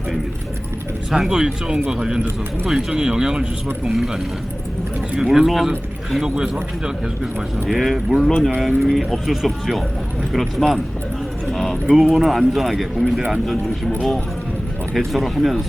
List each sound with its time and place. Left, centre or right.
1.1 s speech: centre
5.2 s speech: centre
8.2 s speech: centre
8.5 s speech: centre
11.9 s speech: centre
14.9 s speech: centre